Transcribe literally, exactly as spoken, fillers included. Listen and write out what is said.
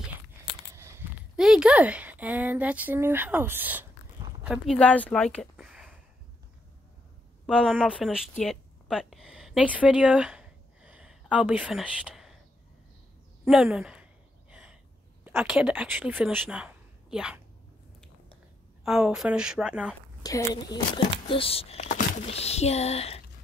There you go. And that's the new house. Hope you guys like it. Well, I'm not finished yet, but next video, I'll be finished. No, no, no. I can't actually finish now. Yeah. I'll finish right now. Okay, let me put this over here.